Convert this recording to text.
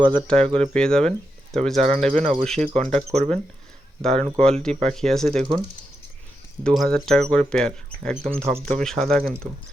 2000 টাকা করে পেয়ে যাবেন। তবে যারা নেবেন অবশ্যই কন্ট্যাক্ট করবেন। দারুণ কোয়ালিটি পাখি আছে দেখুন, 2000 টাকা করে পেয়ার, একদম ধবধবে সাদা কিন্তু।